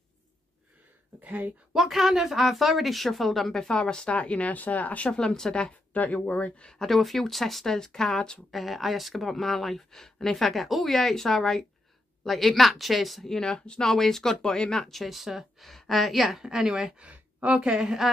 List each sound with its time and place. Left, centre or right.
1.2 s speech: right
1.7 s speech: centre
3.7 s speech: centre
5.1 s speech: centre
5.7 s speech: left
6.8 s speech: centre
8.5 s a woman's voice: centre
17.0 s a sound: right
17.6 s a woman's voice: centre